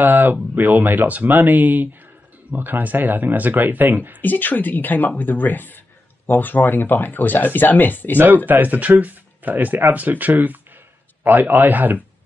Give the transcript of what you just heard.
We all made lots of money. What can I say? I think that's a great thing. Is it true that you came up with the riff whilst riding a bike? Or is that a myth? No, that is the truth. That is the absolute truth. I had